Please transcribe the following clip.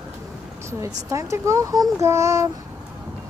So it's time to go home, Gab.